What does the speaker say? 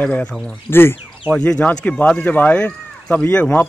गया था वहाँ जी। और ये जांच के बाद जब आए तब ये वहाँ।